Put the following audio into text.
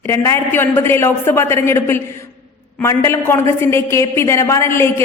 2009 ലോക്സഭാ തെരഞ്ഞെടുപ്പിൽ മണ്ഡലം കോൺഗ്രസിന്റെ KP ധനപാലനിലേക്ക്